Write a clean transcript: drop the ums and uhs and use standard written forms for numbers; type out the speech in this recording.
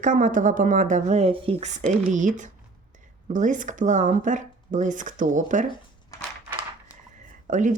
Матова помада VFX Elite, блиск Плампер, блиск Топер.